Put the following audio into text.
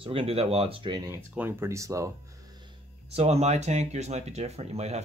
So we're gonna do that while it's draining. It's going pretty slow. So on my tank, yours might be different. You might have